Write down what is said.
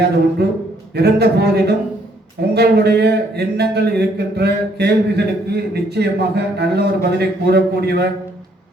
ஒன்று இருந்த போதிலும் உங்களுடைய எண்ணங்கள் இருக்கின்ற கேள்விகளுக்கு நிச்சயமாக நல்ல ஒரு பதிலை கூறக்கூடியவர்.